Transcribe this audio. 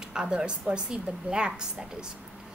others, perceived the blacks, that is.